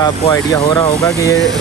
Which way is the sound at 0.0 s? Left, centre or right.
Centre.